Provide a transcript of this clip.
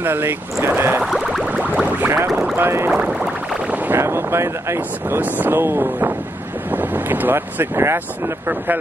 The lake, gotta travel by the ice, go slow. Get lots of grass in the propeller.